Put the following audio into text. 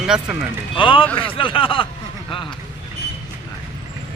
సంఘస్థునండి. Oh, praise the Lord.